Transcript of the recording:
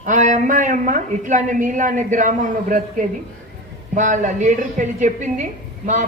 ఆ అమ్మాయి అమ్మ ఇట్లానే మీలానే గ్రామంలో బ్రతికేది. వాళ్ళ లీడర్కి వెళ్ళి చెప్పింది, మా